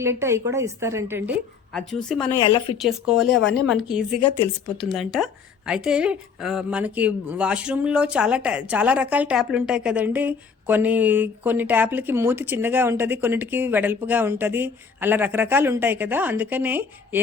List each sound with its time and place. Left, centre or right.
0.0 s a woman's voice: centre
1.7 s a woman's voice: centre
2.4 s speech: centre
2.7 s a woman's voice: centre